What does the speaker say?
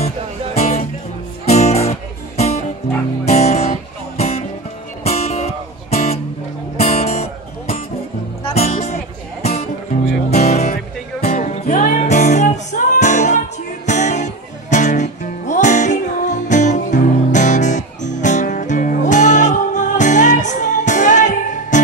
Giant steps are what you take, walking on the moon. Oh, my legs won't break.